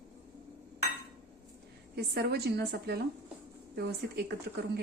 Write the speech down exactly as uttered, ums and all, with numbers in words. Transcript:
हे सर्व जिन्नस आपल्याला व्यवस्थित एकत्र करून.